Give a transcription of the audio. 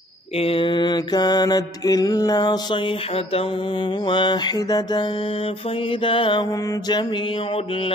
إن كانت إلا صيحة واحدة فإذا هم جميع.